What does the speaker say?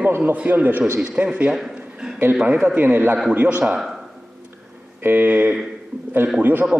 Noción de su existencia. El planeta tiene el curioso.